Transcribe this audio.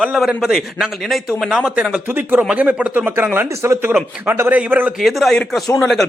வல்லவர் என்பதை நாங்கள் நினைத்து உம்மை நாமத்தை நாங்கள் துதிக்கிறோம், மகிமைப்படுத்துகிறோம், மக்கள் நாங்கள் நன்றி செலுத்துகிறோம். ஆண்டவரே, இவர்களுக்கு எதிராக இருக்கிற சூழ்நிலைகள்.